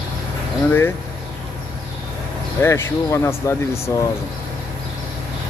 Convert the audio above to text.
Tá vendo aí? É chuva na cidade de Viçosa.